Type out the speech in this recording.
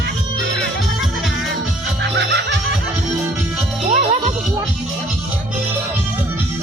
โอ้ย โอ้ย เขาจะเหยียบ